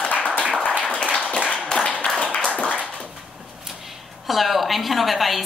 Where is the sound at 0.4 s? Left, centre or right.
Right.